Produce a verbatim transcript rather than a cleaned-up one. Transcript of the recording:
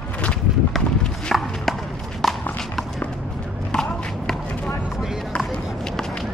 Stay at our station.